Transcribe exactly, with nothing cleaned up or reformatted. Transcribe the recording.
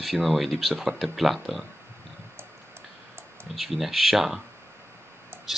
Fie o elipsă foarte plată. Deci vine așa. Ce